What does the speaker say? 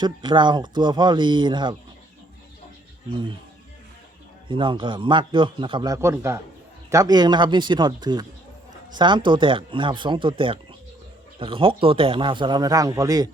ชุดราวหกตัวพ่อลีนะครับ พี่น้องก็มักอยู่นะครับหลายคนก็จับเองนะครับมีสิทธิ์หอดถือ สามตัวแตกนะครับสองตัวแตก แล้วก็หกตัวแตกนะครับสำหรับในทางพอลี